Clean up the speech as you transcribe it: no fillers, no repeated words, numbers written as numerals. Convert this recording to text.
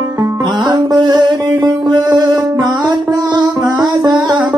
ኣንበሪር ህይወት ናትና መኣዛ።